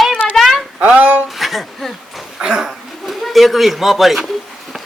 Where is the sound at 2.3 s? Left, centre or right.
Centre.